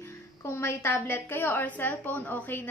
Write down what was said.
Kung may tablet kayo or cellphone, okay na.